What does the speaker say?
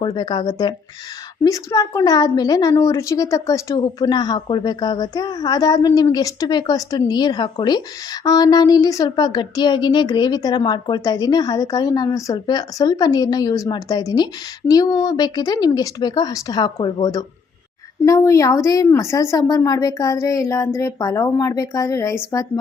ಮಾಡ್ಕೊಳ್ಬೇಕಾಗತ್ತೆ. Mix ಮಾಡ್ಕೊಂಡು ಆದಮೇಲೆ ನಾನು ರುಚಿಗೆ ತಕ್ಕಷ್ಟು ಉಪ್ಪನ್ನ ಹಾಕ್ಕೊಳ್ಬೇಕಾಗತ್ತೆ. ಅದಾದಮೇಲೆ ನಿಮ್ಗೆ ಎಷ್ಟು ಬೇಕೋ ಅಷ್ಟು ನೀರು ಹಾಕ್ಕೊಳ್ಳಿ. ನಾನಿಲ್ಲಿ ಸ್ವಲ್ಪ ಗಟ್ಟಿಯಾಗಿಯೇ ಗ್ರೇವಿ ಥರ ಮಾಡ್ಕೊಳ್ತಾ ಇದ್ದೀನಿ. ಅದಕ್ಕಾಗಿ ನಾನು ಸ್ವಲ್ಪ ಸ್ವಲ್ಪ ನೀರನ್ನ ಯೂಸ್ ಮಾಡ್ತಾಯಿದ್ದೀನಿ. ನೀವು ಬೇಕಿದ್ದರೆ ನಿಮ್ಗೆ ಎಷ್ಟು ಬೇಕೋ ಅಷ್ಟು ಹಾಕ್ಕೊಳ್ಬೋದು. ನಾವು ಯಾವುದೇ ಮಸಾಲೆ ಸಾಂಬಾರು ಮಾಡಬೇಕಾದ್ರೆ, ಇಲ್ಲಾಂದರೆ ಪಲಾವ್ ಮಾಡಬೇಕಾದ್ರೆ, ರೈಸ್ ಬಾತ್.